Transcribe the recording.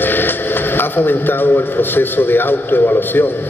Ha fomentado el proceso de autoevaluación.